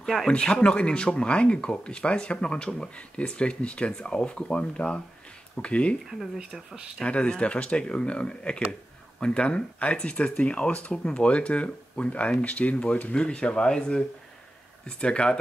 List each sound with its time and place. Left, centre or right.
0.0 s speech: centre
0.3 s speech: left
6.0 s speech: centre
7.0 s speech: left